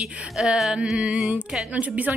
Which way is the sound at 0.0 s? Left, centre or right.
Centre.